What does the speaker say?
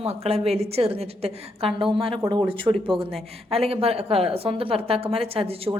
മക്കളെ വലിച്ചെറിഞ്ഞിട്ടിട്ട് കണ്ടവന്മാരെ കൂടെ ഒളിച്ചോടി പോകുന്നത്, അല്ലെങ്കിൽ സ്വന്തം ഭർത്താക്കന്മാരെ ചതിച്ചുകൊണ്ട്.